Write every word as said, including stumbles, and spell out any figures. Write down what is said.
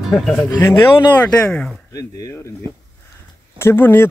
Rendeu ou não, Artemio? Rendeu, rendeu. Que bonito.